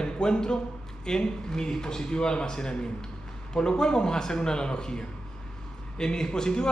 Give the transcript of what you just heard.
Encuentro en mi dispositivo de almacenamiento. Por lo cual vamos a hacer una analogía. En mi dispositivo